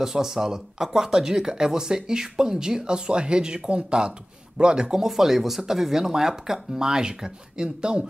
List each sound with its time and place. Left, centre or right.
0.0 s speech: centre
3.1 s speech: right; by 6.8 s centre
6.8 s speech: right